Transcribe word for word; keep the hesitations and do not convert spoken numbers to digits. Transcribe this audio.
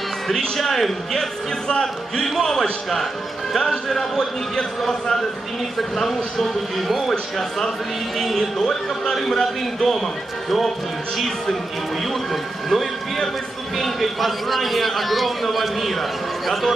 Встречаем детский сад «Дюймовочка». Каждый работник детского сада стремится к тому, чтобы «Дюймовочка» стал для детей не только вторым родным домом, теплым, чистым и уютным, но и первой ступенькой познания огромного мира, который